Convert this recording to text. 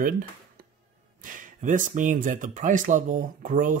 This means that the price level growth